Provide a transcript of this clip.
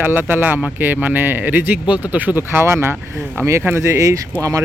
আল্লাহ তাআলা আমাকে মানে রিজিক বলতে তো শুধু খাওয়া না, আমি এখানে যে এই আমার।